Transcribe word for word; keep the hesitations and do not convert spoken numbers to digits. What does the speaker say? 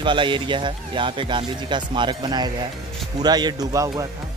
वाला एरिया है, यहाँ पे गांधी जी का स्मारक बनाया गया है। पूरा ये डूबा हुआ था।